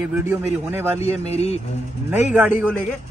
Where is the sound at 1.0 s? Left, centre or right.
Left.